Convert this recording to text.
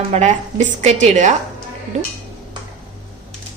നമ്മുടെ ബിസ്ക്കറ്റ് ഇടുക. ഇടൂ.